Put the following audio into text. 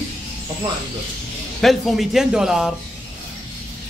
12 دولار. ب 1200 دولار.